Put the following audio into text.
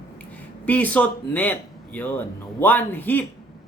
Pisot net. Yun. One hit.